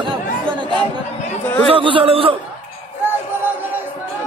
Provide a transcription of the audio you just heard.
కూర్చో కూర్చో కూర్చో.